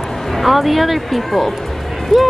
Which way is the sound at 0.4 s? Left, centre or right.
Centre.